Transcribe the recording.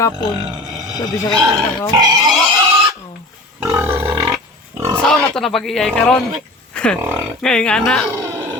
Hapon. Sabi sa kanya oh. Oh. Saan na to na pag-iyay karon? Ngayon ana.